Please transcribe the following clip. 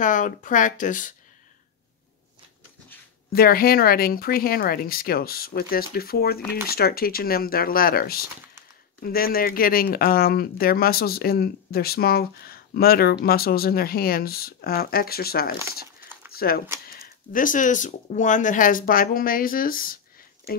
Child practice their handwriting, pre-handwriting skills with this before you start teaching them their letters. And then they're getting their muscles in their small motor muscles in their hands exercised. So this is one that has Bible mazes. And